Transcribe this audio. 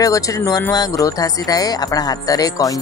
ଗଛରେ ନୂଆ ନୂଆ ଗ୍ରୋଥ୍ ଆସିଥାଏ, ଆପଣ ହାତରେ।